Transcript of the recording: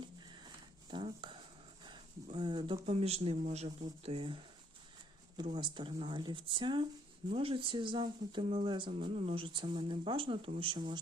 Так, допоміжним може бути друга сторона олівця, ножиці з замкнутими лезами. Ну, ножицями не бажано, тому що можна.